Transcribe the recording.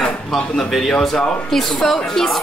Pumping the videos out. He's